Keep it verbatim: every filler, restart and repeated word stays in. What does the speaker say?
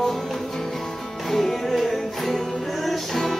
นี่เรื่องจริงหรือฉัน